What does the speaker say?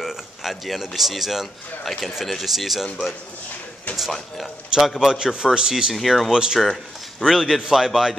At the end of the season, I can finish the season, but it's fine, yeah. Talk about your first season here in Worcester. It really did fly by.